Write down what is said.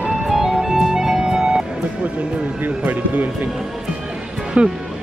Look what gender reveal party, blue and pink.